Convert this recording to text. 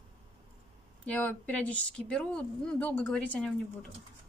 Я его периодически беру, ну, долго говорить о нем не буду.